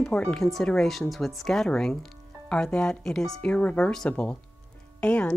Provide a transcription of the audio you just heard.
Important considerations with scattering are that it is irreversible and